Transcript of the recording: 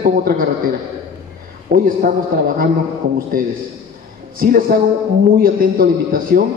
Con otra carretera. Hoy estamos trabajando con ustedes. Sí les hago muy atento a la invitación.